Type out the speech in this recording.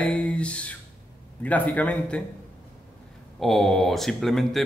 Gráficamente o simplemente.